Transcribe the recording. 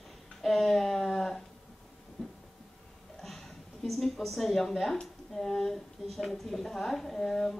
Det finns mycket att säga om det. Vi känner till det här.